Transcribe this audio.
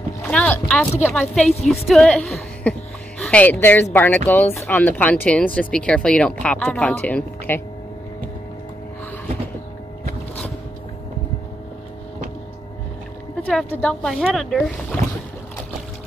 Now I have to get my face used to it. Hey, there's barnacles on the pontoons. Just be careful you don't pop the pontoon, okay? That's where I have to dunk my head under.